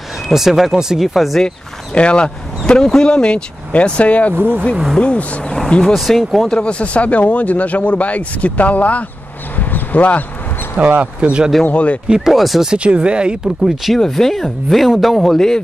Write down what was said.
Você vai conseguir fazer ela tranquilamente. Essa é a Groove Blues e você encontra, você sabe aonde, na Jamur Bikes, que está lá, porque eu já dei um rolê. E pô, se você tiver aí por Curitiba, venha dar um rolê.